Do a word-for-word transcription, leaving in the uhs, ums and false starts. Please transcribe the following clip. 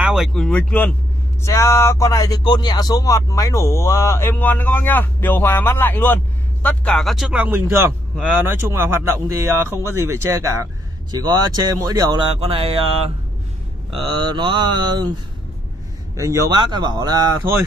Huỵch huỵch luôn. Xe con này thì côn nhẹ số ngọt, máy nổ êm ngon đấy các bác nhá, điều hòa mát lạnh luôn, tất cả các chức năng bình thường. À, nói chung là hoạt động thì không có gì phải chê cả, chỉ có chê mỗi điều là con này uh, uh, nó nhiều bác bảo là thôi.